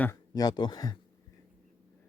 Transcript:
Я то.